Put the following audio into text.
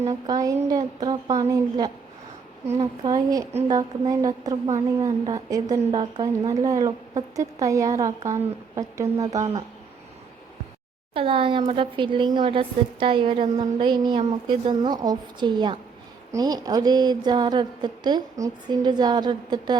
ഉന്നക്കായിന്റെ അത്ര പണിയില്ല. ഉന്നക്കായി ഉണ്ടാക്കുന്നതിന്റെ അത്ര പണി വേണ്ട ഇതുണ്ടാക്കാൻ. നല്ല എളുപ്പത്തിൽ തയ്യാറാക്കാൻ പറ്റുന്നതാണ്. അതാ നമ്മുടെ ഫില്ലിങ് ഇവിടെ സെറ്റായി വരുന്നുണ്ട്. ഇനി നമുക്കിതൊന്ന് ഓഫ് ചെയ്യാം. ഇനി ഒരു ജാറെടുത്തിട്ട്, മിക്സിന്റെ ജാറെടുത്തിട്ട്.